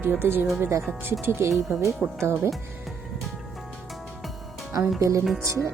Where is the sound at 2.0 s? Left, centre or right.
Centre.